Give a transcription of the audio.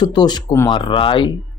Ashutosh Kumar Roy.